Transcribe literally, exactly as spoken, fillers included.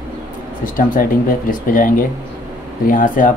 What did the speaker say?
System setting पे, फिर इस पर जाएंगे, फिर यहाँ से आप।